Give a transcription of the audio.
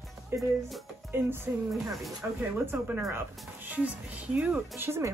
It is insanely heavy. Okay, let's open her up. She's huge. She's a man.